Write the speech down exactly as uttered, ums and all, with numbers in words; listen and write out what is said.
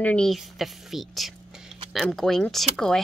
Underneath the feet. I'm going to go